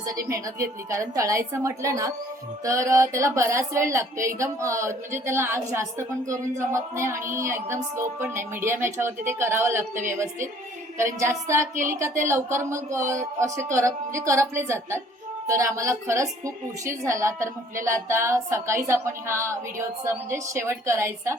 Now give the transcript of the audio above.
साठी मेहनत घेतली, कारण तळायचं म्हटलं ना तर त्याला बराच वेळ लागतो एकदम. म्हणजे त्याला आग जास्त पण करून जमत नाही आणि एकदम स्लो पण नाही, मीडियम याच्यावरती ते करावं लागतं व्यवस्थित, कारण जास्त आग केली का ते लवकर मग असे म्हणजे करपले जातात. तर आम्हाला खरंच खूप उशीर झाला, तर म्हटलेलं आता सकाळीच आपण ह्या व्हिडिओचा म्हणजे शेवट करायचा.